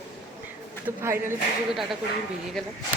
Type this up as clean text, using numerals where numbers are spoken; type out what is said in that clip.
তো ফাইনালি পুজোকে টাটা করে আমি বেরিয়ে গেলাম।